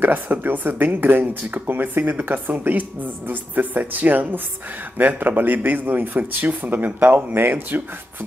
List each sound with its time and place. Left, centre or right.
0.0 s speech: right